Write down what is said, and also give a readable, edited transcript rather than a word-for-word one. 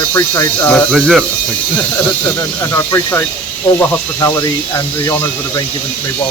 Appreciate My pleasure. And I appreciate all the hospitality and the honours that have been given to me while.